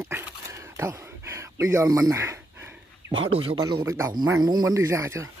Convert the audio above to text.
Thôi, bây giờ mình bỏ đồ vô ba lô bắt đầu mang món mình đi ra chứ.